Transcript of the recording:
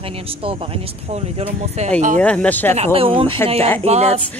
باغيين ينشطوا، باغيين يشطحوا، يديروا موسيقى. اييه، ما شافهم حد، عائلات.